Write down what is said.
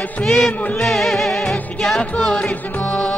Μη μου λες για χωρισμό.